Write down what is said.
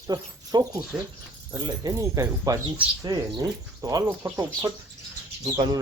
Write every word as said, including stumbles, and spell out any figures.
ચોખ્ખું છે, એટલે એની કાંઈ ઉપાધિ છે નહીં. તો હાલો, ફટોફટ દુકાન.